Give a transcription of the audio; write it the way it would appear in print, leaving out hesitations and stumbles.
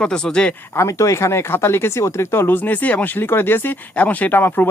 করতেছো যে আমি তো এখানে খাতা লিখেছি, অতিরিক্ত লুজ নিয়েছি এবং সিলি করে দিয়েছি এবং সেটা আমার প্রুফ।